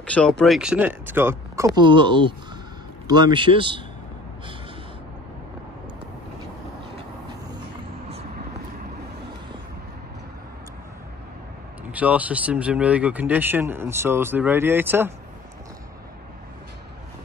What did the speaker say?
Or brakes in it. It's got a couple of little blemishes. Exhaust system's in really good condition, and so is the radiator.